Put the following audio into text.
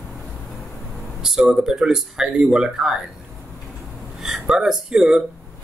So the petrol is highly volatile. Whereas here,